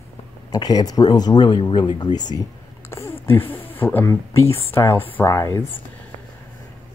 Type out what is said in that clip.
Okay, it was really, really greasy. The beef style fries.